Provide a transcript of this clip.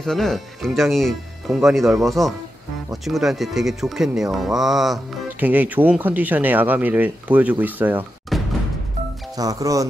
굉장히 공간이 넓어서 친구들한테 되게 좋겠네요. 와, 굉장히 좋은 컨디션의 아가미를 보여주고 있어요. 자, 그런.